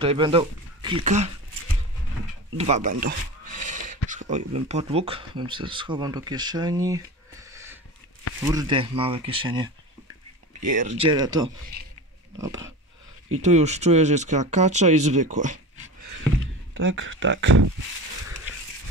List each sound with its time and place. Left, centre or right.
0.0 s speech: centre
2.5 s a sound: centre
4.6 s speech: centre
13.4 s speech: centre
16.7 s speech: right